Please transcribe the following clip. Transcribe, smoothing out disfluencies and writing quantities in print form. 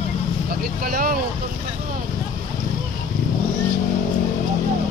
Saglit ka lang.